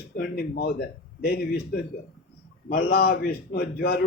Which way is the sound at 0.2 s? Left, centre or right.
Left.